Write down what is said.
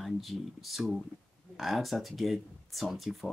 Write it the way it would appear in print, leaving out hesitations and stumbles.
So I asked her to get something for